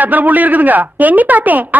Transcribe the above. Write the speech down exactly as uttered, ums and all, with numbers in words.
எத்தனை புள்ளி இருக்குதுங்க? எண்ணி பார்த்தேன்.